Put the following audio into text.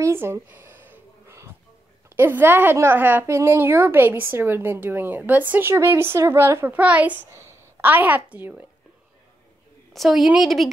Reason. If that had not happened, then your babysitter would have been doing it. But since your babysitter brought up a price, I have to do it. So you need to be